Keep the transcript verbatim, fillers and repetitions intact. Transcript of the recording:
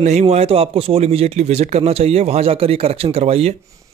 नहीं हुआ है तो आपको soul immediately visit करना चाहिए, वहाँ जाकर ये करेक्शन करवाइए।